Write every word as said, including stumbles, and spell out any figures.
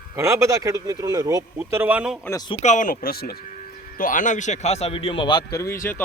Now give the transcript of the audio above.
ઘણા બધા ખેડૂત મિત્રોને રોપ ઉતરવાનો અને સુકાવાનો પ્રશ્ન છે, તો આના વિશે ખાસ આ વિડીયોમાં વાત કરવી છે. તો.